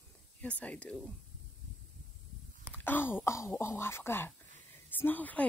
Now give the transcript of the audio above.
Yes, I do. Oh, I forgot. Snowflake.